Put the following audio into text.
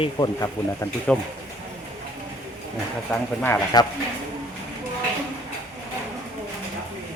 คนครับคุณนะท่านผู้ชม พระสังเพิ่นมาแล้วครับ